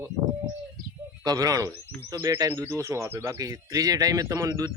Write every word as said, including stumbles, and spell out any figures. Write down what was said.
ગભરાણું છે તો બે ટાઈમ દૂધ ઓછું આપે, બાકી ત્રીજે ટાઈમે તમને દૂધ.